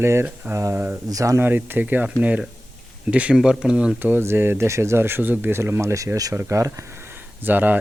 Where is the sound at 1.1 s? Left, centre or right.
Right.